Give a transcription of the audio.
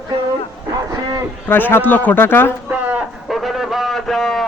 প্রায় 7 লক্ষ টাকা।